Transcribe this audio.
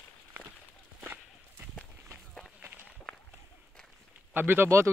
अभी तो बहुत।